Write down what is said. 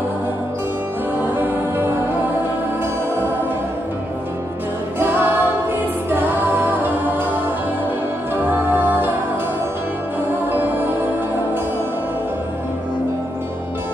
К ногам Христа.